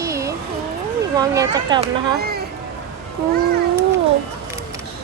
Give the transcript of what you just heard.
งอแงจะกลับนะคะ อู้